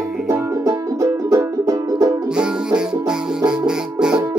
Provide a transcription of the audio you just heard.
(no speech)